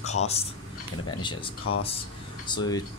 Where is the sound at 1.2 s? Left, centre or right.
Centre.